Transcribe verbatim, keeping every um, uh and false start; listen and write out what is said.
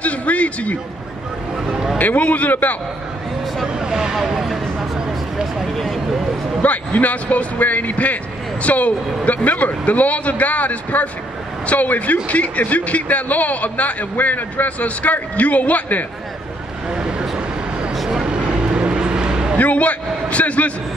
Just read to you. And what was it about? He was talking about how women is not supposed to dress like men. Right, you're not supposed to wear any pants. So the, remember, the laws of God is perfect. So if you keep if you keep that law of not of wearing a dress or a skirt, you are what now? You are what? Says, listen.